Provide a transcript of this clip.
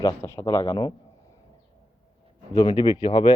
রাস্তার সাথে লাগানো। জমিটি বিক্রি হবে।